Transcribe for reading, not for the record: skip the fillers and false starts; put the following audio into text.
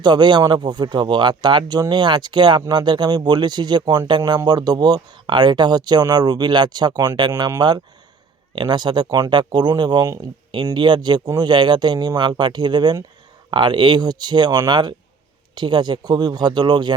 তবেই আমরা প্রফিট পাবো। আর তার জন্যেই আজকে আপনাদেরকে আমি বলেছি যে কন্ট্যাক্ট নাম্বার দেবো। আর এটা হচ্ছে ওনার রুবি লাচ্ছা কন্ট্যাক্ট নাম্বার। এনার সাথে কন্ট্যাক্ট করুন এবং ইন্ডিয়ার যে কোনো জায়গাতে ইনি মাল পাঠিয়ে দেবেন। আর এই হচ্ছে ওনার, ঠিক আছে, খুবই ভদ্রলোক।